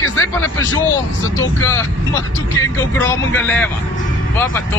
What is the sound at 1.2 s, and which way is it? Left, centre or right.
Speech, centre.